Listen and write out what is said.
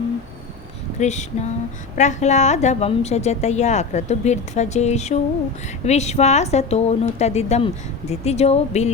Krishna Prahlada వంశజతయా క్రతుభిర్ధ్వజేషు విశ్వాసతోను తదిదం దితిజో.